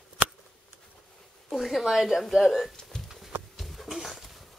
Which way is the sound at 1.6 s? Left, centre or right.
Centre.